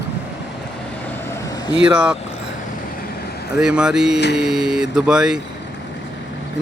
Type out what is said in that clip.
Iraq, அதே மாதிரி Dubai.